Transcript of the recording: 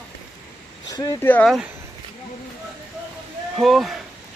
Shit यार। हो।